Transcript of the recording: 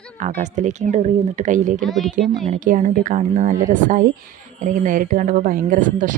ആകാശത്തിലേക്ക് ഇങ്ങോട്ട് എറിയും, എന്നിട്ട് കയ്യിലേക്ക് പിടിക്കും. അങ്ങനെയൊക്കെയാണ് ഇത് കാണുന്നത്. നല്ല രസമായി. എനിക്ക് നേരിട്ട് കണ്ടപ്പോൾ ഭയങ്കര സന്തോഷം.